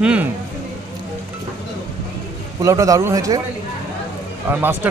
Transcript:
পোলাওটা দারুণ হয়েছে, আর মাছটা।